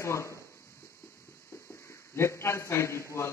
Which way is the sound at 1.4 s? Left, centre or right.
Left.